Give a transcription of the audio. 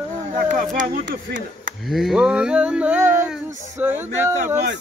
Tá com a voz muito fina. Aumenta a voz.